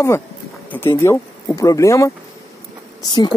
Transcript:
Entendeu? O problema se